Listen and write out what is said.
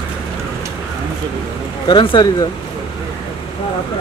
करण sir इधर।